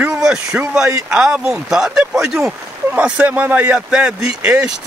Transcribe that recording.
Chuva, chuva aí à vontade. Depois de uma semana aí até de